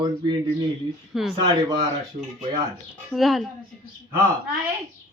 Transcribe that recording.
पेंडी नेली, 1250 रुपये आले. झालं. हा. नाही.